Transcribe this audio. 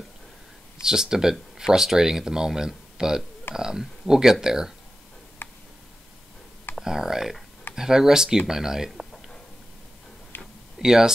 It's just a bit frustrating at the moment, but we'll get there. Alright. Have I rescued my knight? Yes.